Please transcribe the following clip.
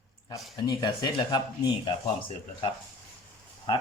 ครับ อันนี้ก็เสร็จแล้วครับ นี่ก็พร้อมเสิร์ฟแล้วครับ